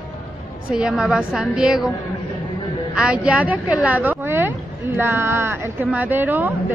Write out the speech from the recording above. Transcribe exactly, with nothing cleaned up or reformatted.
Se llamaba San Diego. Allá de aquel lado fue la, el quemadero de